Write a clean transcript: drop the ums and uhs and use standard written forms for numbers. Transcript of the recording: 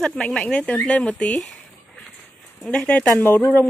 Giật mạnh mạnh lên một tí. Đây, đây toàn màu ru rông.